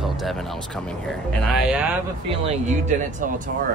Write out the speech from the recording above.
Tell Devan I was coming here. And I have a feeling you didn't tell Tara.